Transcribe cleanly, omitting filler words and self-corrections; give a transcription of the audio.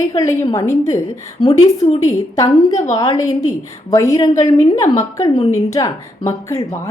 உடைகளையும் அணிந்து முடிசூடி தங்க வாளேந்தி வைரங்கள் மின்ன மக்கள் முன் நின்றான். மக்கள்.